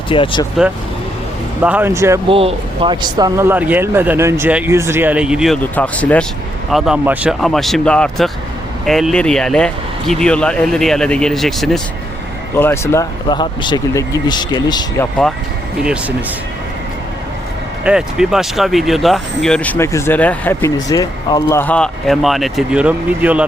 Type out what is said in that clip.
Ortaya çıktı. Daha önce bu Pakistanlılar gelmeden önce 100 riyale gidiyordu taksiler adam başı ama şimdi artık 50 riyale gidiyorlar. 50 riyale de geleceksiniz. Dolayısıyla rahat bir şekilde gidiş geliş yapabilirsiniz. Evet, bir başka videoda görüşmek üzere. Hepinizi Allah'a emanet ediyorum. Videolar